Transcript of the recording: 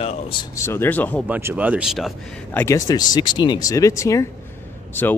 So there's a whole bunch of other stuff. I guess there's 16 exhibits here. So.